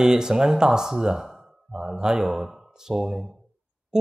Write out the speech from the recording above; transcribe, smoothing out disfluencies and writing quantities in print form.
神庵大师啊，他有说呢。